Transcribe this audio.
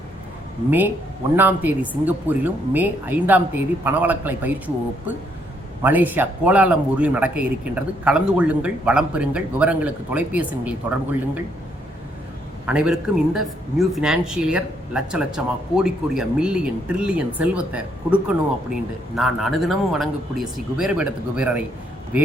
மே 1ஆம் தேதி சிங்கப்பூரிலும், மே 5ஆம் தேதி பணவளக்கலை பயிற்சி வகுப்பு மலேசியா கோலாலம்பூரிலும் நடக்க இருக்கின்றது. கலந்து கொள்ளுங்கள், வளம் பெறுங்கள். விவரங்களுக்கு தொலைபேசி எண்களை தொடர்பு கொள்ளுங்கள். அனைவருக்கும் இந்த new financial year லட்ச லட்சமாக, கோடி கோடியா, மில்லியன் ட்ரில்லியன் செல்வத்தை கொடுக்கணும் அப்படின்ட்டு நான் அனுதினமும் வணங்கக்கூடிய ஸ்ரீ குபேரபீடத்து குபேரரை.